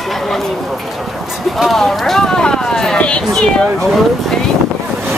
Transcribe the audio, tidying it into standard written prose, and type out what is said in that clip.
All right. Thank you. Thank you.